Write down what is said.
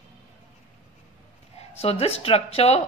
So this structure